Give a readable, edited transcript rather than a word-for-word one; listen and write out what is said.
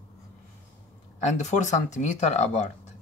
and 4 cm apart.